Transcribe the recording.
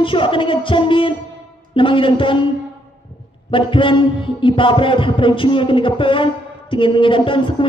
Shuh kane ka janmiet, namar ngi dang don ban kren i Bah Bright hapdeng jong ngi kane ka por. Te ngi dang don sa kawei.